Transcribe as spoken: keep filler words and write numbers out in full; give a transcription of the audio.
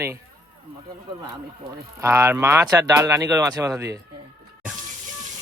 Mutton করবো আমি পরে। আর মাছ আর ডাল রানি করে মাছের মাথা দিয়ে।